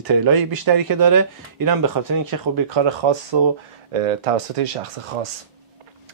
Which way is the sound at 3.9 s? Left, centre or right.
Right.